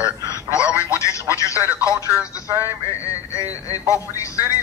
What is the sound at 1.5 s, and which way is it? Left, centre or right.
Speech, right.